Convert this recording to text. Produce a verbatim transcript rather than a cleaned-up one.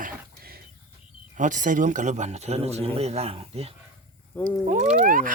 เราจะใส่รวมกันหรือบันนะเธอเนอะฉันยังไม่ได้ล้างดิ โอ้ย